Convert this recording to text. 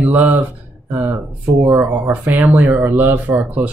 Love for our family or love for our close